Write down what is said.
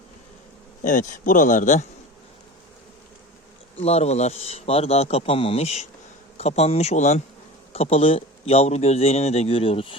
Evet, buralarda larvalar var. Daha kapanmamış. Kapanmış olan kapalı yavru gözlerini de görüyoruz.